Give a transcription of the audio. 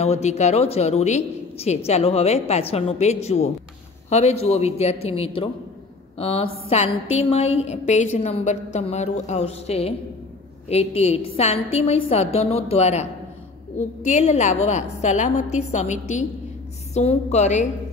અધિકારો જરૂરી છે. ચાલો, હવે પાછળનું પેજ જુઓ. હવે જુઓ વિદ્યાર્થી મિત્રો, શાંતિમય, પેજ નંબર તમારું આવશે 88. શાંતિમય સાધનો દ્વારા ઉકેલ લાવવા સલામતી સમિતિ શું કરે?